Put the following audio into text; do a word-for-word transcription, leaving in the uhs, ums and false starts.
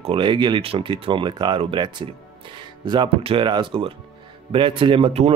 Kolege, ličnom Titovom lekaru Brecelju. Započeo je razgovor. Brecelj je matuno.